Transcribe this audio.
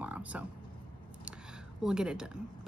So we'll get it done.